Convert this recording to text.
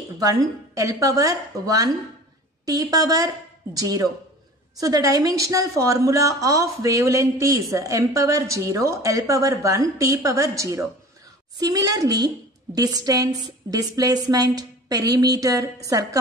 1, L power 1, T power 0. So the dimensional formula of wavelength is m power 0, L power 1, T power 0. Similarly, distance, displacement, perimeter,